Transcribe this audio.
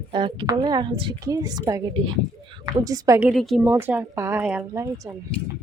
কি বলে, আর হচ্ছে কি স্প্যাগেটি। বলছি স্প্যাগেটি কি মজা পায় আল্লাহ জানে।